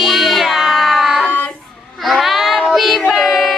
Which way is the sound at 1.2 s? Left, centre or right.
Left.